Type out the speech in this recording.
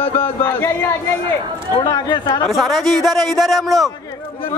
थोड़ा आगे सारा। अरे सारा जी इधर है, इधर है हम लोग।